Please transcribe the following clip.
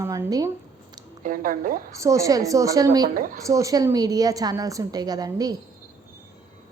అండి. ఏంటండి? మళ్ళీ చెప్పండి. Social media channels ఉంటాయి కదండి.